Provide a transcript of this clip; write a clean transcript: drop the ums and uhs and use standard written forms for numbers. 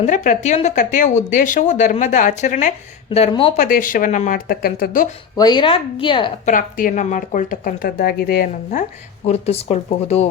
ಅಂದರೆ ಪ್ರತಿಯೊಂದು ಕಥೆಯ ಉದ್ದೇಶವು ಧರ್ಮದ ಆಚರಣೆ, ಧರ್ಮೋಪದೇಶವನ್ನು ಮಾಡ್ತಕ್ಕಂಥದ್ದು, ವೈರಾಗ್ಯ ಪ್ರಾಪ್ತಿಯನ್ನು ಮಾಡ್ಕೊಳ್ತಕ್ಕಂಥದ್ದಾಗಿದೆ ಅನ್ನೋದನ್ನ ಗುರುತಿಸ್ಕೊಳ್ಬಹುದು.